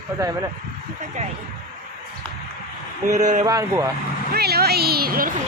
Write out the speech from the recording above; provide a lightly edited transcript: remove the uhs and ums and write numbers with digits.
เข้าใจไหมเนี่ย ไม่เข้าใจ มือเดินในบ้านกูเหรอ ไม่แล้วไอ้รถของ